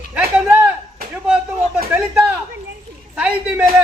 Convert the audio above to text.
ಯಾಕಂದ್ರೆ ಇವತ್ತು ಒಬ್ಬ ದಲಿತ ಸಾಹಿತಿ ಮೇಲೆ.